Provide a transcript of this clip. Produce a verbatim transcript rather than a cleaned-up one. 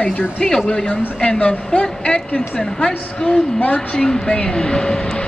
Major Tia Williams and the Fort Atkinson High School Marching Band.